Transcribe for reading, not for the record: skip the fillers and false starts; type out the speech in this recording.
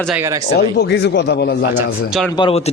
জায়গা রাখছে ভাই। অল্প কিছু কথা বলার জায়গা আছে। চলেন পরবর্তী।